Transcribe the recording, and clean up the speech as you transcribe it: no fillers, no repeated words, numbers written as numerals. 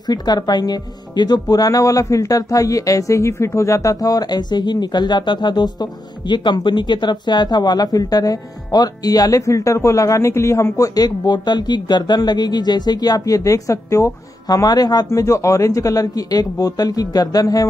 Fit कर पाएंगे। ये जो पुराना वाला फिल्टर था ये ऐसे ही फिट हो जाता था और ऐसे ही निकल जाता था दोस्तों। ये कंपनी के तरफ से आया था वाला फिल्टर है। और ये वाले फिल्टर को लगाने के लिए हमको एक बोतल की गर्दन लगेगी। जैसे कि आप ये देख सकते हो हमारे हाथ में जो ऑरेंज कलर की एक बोतल की गर्दन है।